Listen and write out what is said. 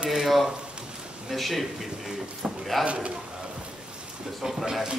Atėjo ne šiaip kaip į būrelį ar tiesiog praleisti.